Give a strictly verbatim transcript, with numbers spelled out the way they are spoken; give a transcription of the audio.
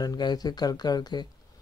का, ऐसे कर कर के।